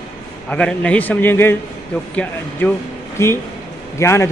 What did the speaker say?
अगर नहीं समझेंगे तो क्या जो कि ज्ञान।